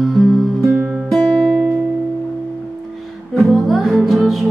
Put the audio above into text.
过了很久。